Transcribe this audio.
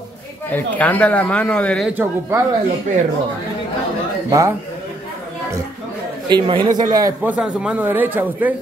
El que anda la mano derecha ocupada es los perros. ¿Va? Imagínese la esposa en su mano derecha, usted.